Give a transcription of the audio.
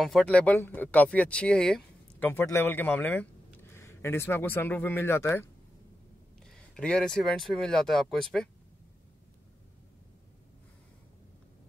Comfort level काफ़ी अच्छी है ये कंफर्ट लेवल के मामले में। एंड इसमें आपको सनरूफ भी मिल जाता है, rear AC vents भी मिल जाता है आपको इस पर।